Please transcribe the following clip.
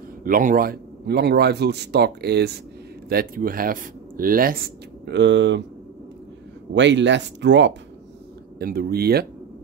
Longrifle stock is that you have less, way less drop in the rear.